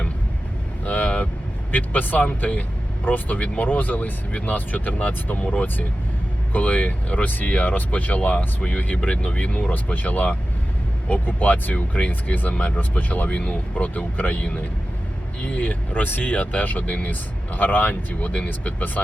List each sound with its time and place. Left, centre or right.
0.9 s vehicle: left
1.7 s speech: left
11.3 s speech: left
15.4 s speech: left